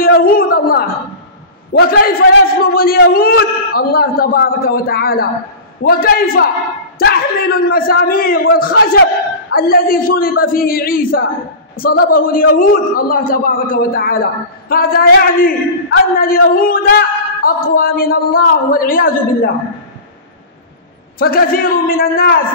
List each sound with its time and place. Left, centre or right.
0.1 s a man's voice: left
21.2 s a man's voice: left